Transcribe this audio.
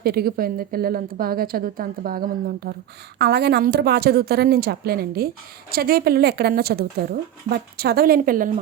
పెరిగిపోయింది. పిల్లలు అంత బాగా చదివితే అంత బాగా ముందుంటారు. అలాగని అందరూ బాగా చదువుతారని నేను చెప్పలేనండి. చదివే పిల్లలు ఎక్కడన్నా చదువుతారు. బట్ చదవలేని పిల్లలు.